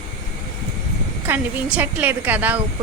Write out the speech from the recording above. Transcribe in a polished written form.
కనిపించట్లేదు కదా ఇప్పుడు.